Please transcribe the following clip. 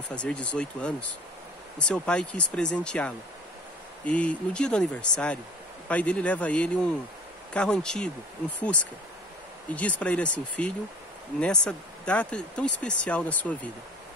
Fazer 18 anos, o seu pai quis presenteá-lo. E no dia do aniversário, o pai dele leva a ele um carro antigo, um Fusca, e diz para ele assim: filho, nessa data tão especial na sua vida,